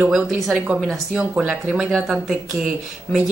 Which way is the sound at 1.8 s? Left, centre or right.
Centre.